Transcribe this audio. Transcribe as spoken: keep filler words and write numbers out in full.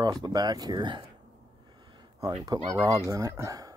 Across the back here, I can put my rods in it.